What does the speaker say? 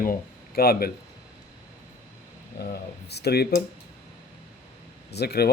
Кабель в стрипер, закриваємо.